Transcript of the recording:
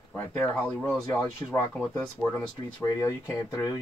Right there, Holly Rose, y'all. She's rocking with us. Word on the Streetz Radio. You came through.